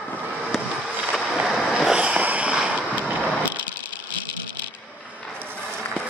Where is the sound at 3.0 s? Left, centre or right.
Right.